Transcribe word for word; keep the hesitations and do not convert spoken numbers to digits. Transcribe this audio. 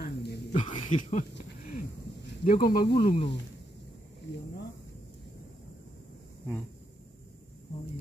Dia kok bagulung loh. Iya no. Hmm. Oh iya.